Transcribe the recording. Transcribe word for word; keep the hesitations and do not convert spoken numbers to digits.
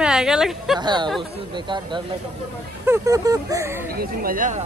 आएगा लगा। हाँ, उससे बेकार डर लगता है, लेकिन उसमें मजा।